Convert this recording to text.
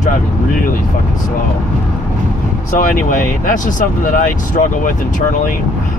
Driving really fucking slow. So anyway, that's just something that I struggle with internally.